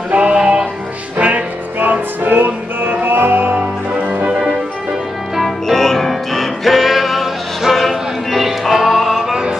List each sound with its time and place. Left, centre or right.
0.1 s music: right
1.1 s music: right
3.5 s music: right
5.7 s music: centre
9.3 s music: centre